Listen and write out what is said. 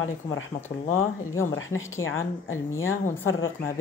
عليكم ورحمة الله. اليوم رح نحكي عن المياه ونفرق ما.